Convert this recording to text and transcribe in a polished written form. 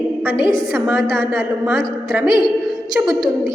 అనే సమాధానాలు మాత్రమే చెబుతుంది.